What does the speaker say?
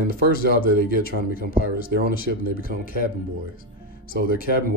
And the first job that they get trying to become pirates, they're on a ship and they become cabin boys. So they're cabin